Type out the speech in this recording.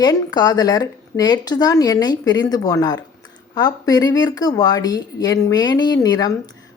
என் காதலர் நேற்றுதான் என்னை பிரிந்து போனார். அப்பிரிவிற்கு வாடி என் மேனியின் நிறம்.